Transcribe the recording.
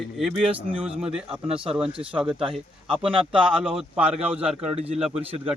ABS न्यूजमध्ये आपणा सर्वांचे स्वागत आहे. आपण आता आलो आहोत पारगाव जारकरवाडी जिल्हा परिषद.